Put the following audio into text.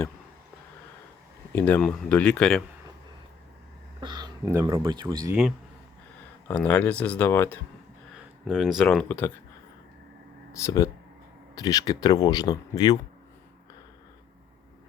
Ідемо до лікаря. Йдемо робити УЗІ, аналізи здавати. Ну, він зранку так себе трішки тривожно вів.